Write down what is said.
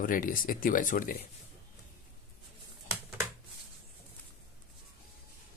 Radius यति भए छोडिदिने।